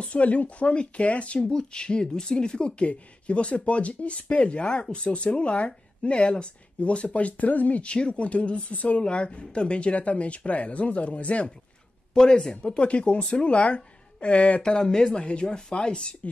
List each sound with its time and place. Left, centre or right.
0.0 s speech: left
12.1 s speech: centre